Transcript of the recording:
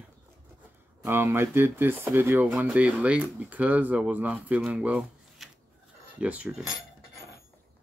I did this video one day late because I was not feeling well yesterday.